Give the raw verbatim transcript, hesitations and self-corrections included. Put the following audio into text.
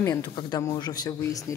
Моменту, когда мы уже все выяснили.